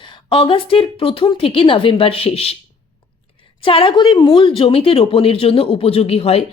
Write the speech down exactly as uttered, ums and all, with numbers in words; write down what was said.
অগাস্টের প্রথম থেকে নভেম্বর শেষ। চারাগুলি মূল জমিতে রোপণের জন্য উপযোগী হয়।